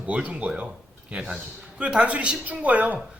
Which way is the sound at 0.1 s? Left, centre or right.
Right.